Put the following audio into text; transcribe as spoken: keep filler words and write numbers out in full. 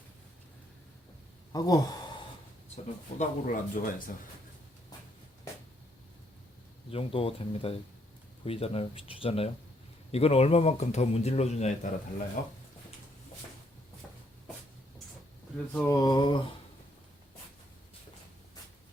하고 저는 호다구를 안 좋아해서 이 정도 됩니다. 보이잖아요. 비추잖아요. 이건 얼마만큼 더 문질러 주냐에 따라 달라요. 그래서.